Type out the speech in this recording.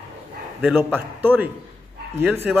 De los pastores. Y él se va.